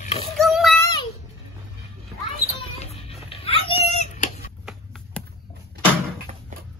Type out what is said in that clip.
Go away! I get it.